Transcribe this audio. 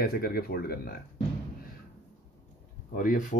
ऐसे करके फोल्ड करना है। और ये।